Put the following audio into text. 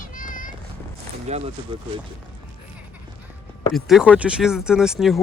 Яна тебе кличе. І ти хочеш їздити на снігу?